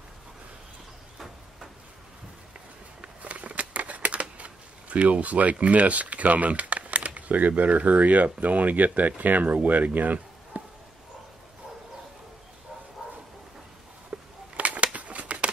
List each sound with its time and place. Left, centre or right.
3.0 s scissors: right
7.2 s speech: right
14.1 s a sound: right